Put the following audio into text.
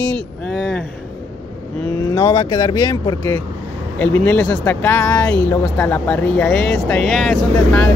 No va a quedar bien porque el vinil es hasta acá y luego está la parrilla esta y es un desmadre.